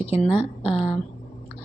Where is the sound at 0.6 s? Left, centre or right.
Left.